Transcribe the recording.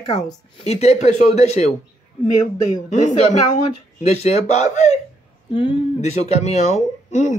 Calça. E tem pessoas que desceu. Meu Deus, desceu pra onde? Desceu pra ver. Desceu o caminhão.